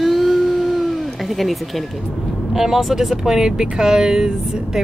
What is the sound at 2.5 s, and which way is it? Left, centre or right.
Speech, centre.